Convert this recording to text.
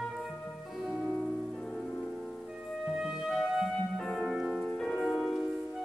(no speech)